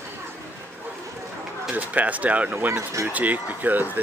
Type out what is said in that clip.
I just passed out in a women's boutique because they